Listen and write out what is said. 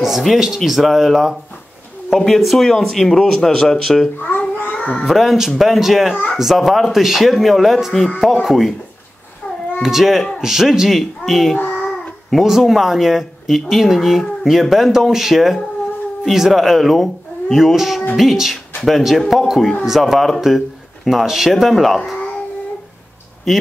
Zwieść Izraela, obiecując im różne rzeczy. Wręcz będzie zawarty 7-letni pokój, gdzie Żydzi i muzułmanie i inni nie będą się w Izraelu już bić. Będzie pokój zawarty na 7 lat. I